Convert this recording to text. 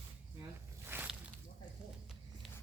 แม่น ว่าไข่โคตร